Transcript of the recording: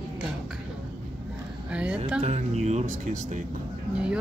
Так. А это? Это нью-йоркский стейк.